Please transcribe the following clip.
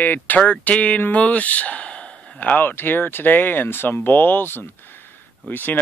13 moose out here today and some bulls, and we've seen